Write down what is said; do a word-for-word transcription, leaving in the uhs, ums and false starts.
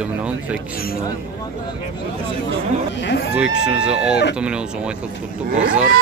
Million, sakkiz million. Bu ikkisimizni olti million so'm aytilib turibdi. Bozor.